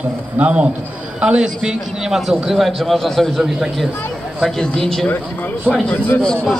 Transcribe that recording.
Na moto. Ale jest piękny, nie ma co ukrywać, że można sobie zrobić takie zdjęcie. Słuchajcie, jest to.